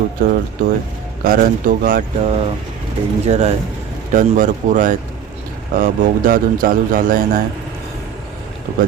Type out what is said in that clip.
उतरतोय, कारण तो घाट डेंजर आहे, टर्न भरपूर आहेत. बोगदा अजून चालू झाला आहे नाही तो.